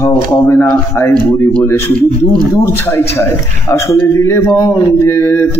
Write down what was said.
কবে না আই বুড়ি বলে শুধু দূর দূর ছাই ছাই। আসলে দিলে বন যে।